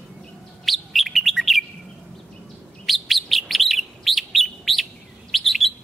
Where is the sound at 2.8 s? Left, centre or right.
Centre.